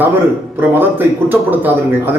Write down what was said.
தவறு. பிற மதத்தை குற்றப்படுத்தாதீர்கள்.